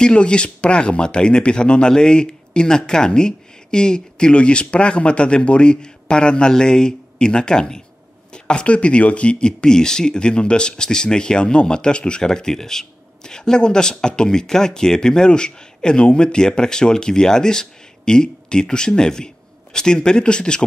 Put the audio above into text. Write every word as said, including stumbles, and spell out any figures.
Τι λογής πράγματα είναι πιθανό να λέει ή να κάνει ή τι λογής πράγματα δεν μπορεί παρά να λέει ή να κάνει. Αυτό επιδιώκει η ποίηση δίνοντας στη συνέχεια ονόματα στους χαρακτήρες. Λέγοντας ατομικά και επιμέρους εννοούμε τι έπραξε ο Αλκιβιάδης ή τι του συνέβη. Στην περίπτωση της